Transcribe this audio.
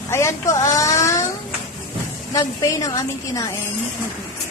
Ayan po ang nag-pay ng aming kinain.